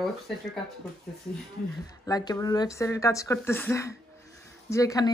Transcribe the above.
ওয়েবসাইটের কাজ করতেছি। লাকি বোন ওয়েবসাইটের কাজ করতেছে, যেখানে।